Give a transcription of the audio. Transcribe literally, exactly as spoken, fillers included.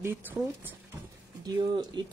Beetroot ndio.